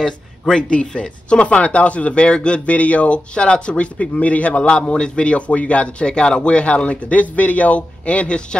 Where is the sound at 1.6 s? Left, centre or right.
Left.